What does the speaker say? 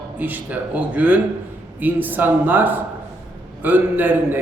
İşte o gün insanlar önlerine